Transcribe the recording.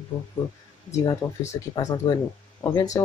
Pour dire à ton fils ce qui passe entre nous. On vient de se.